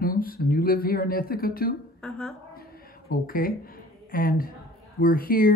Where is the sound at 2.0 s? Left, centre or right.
Centre.